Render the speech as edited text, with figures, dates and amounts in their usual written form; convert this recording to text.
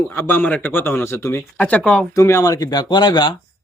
আব্বা, আমার একটা কথা শোনাচ্ছে তুমি। আচ্ছা, কও। তুমি আমার কি বিয়া করাইবা?